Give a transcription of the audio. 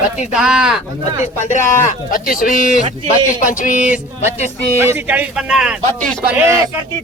32 10, 32 15, 32 20, 32 25, 32 30. 40, 50. 32 50.